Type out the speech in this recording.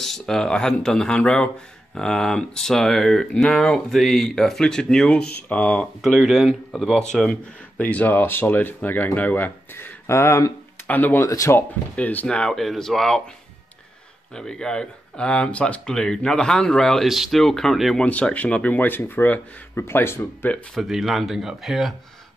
I hadn't done the handrail. So now the fluted newels are glued in at the bottom. These are solid, they're going nowhere. And the one at the top is now in as well. There we go. So that's glued. Now the handrail is still currently in one section. I've been waiting for a replacement bit for the landing up here.